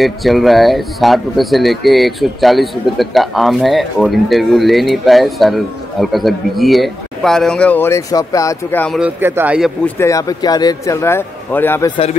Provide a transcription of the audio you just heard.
Rate चल रहा है 60 रुपए से लेके 140 रुपए तक का आम है। और इंटरव्यू ले नहीं पाए सर, हल्का सा बिजी है। पा रहे होंगे। और एक शॉप पे आ चुके हैं अमरूद के, तो आइए पूछते हैं यहाँ पे क्या रेट चल रहा है। और यहाँ पे सर भी।